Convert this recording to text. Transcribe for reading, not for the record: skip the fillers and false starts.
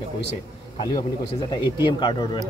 কৈছে, কালিও আপুনি কৈছে যে এটা ATM কাৰ্ডৰ দৰে।